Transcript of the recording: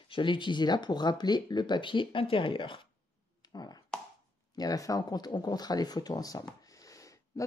Je l'ai utilisé là pour rappeler le papier intérieur. Voilà. Et à la fin, on comptera les photos ensemble.